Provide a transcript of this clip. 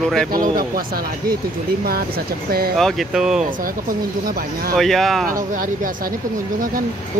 Kalau udah puasa lagi 75 bisa cepet. Oh gitu. Ya, soalnya pengunjungnya banyak. Oh iya. Kalau hari biasa ini pengunjungnya kan.